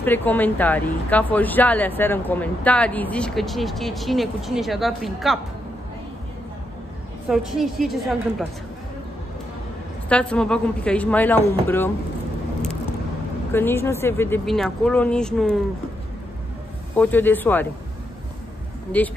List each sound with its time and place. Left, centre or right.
0.0 s speech: centre
7.2 s speech: centre
10.0 s speech: centre
13.5 s speech: centre
16.9 s speech: centre
18.9 s speech: centre